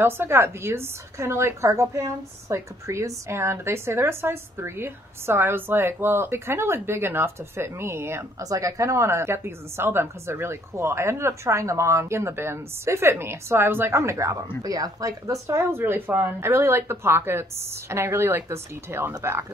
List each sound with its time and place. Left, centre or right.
0.0 s a woman's voice: right
8.4 s a woman's voice: right